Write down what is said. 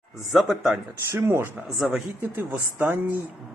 Запитання: чи можна завагітніти в останній